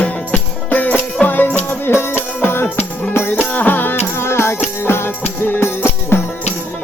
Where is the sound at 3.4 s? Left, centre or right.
Left.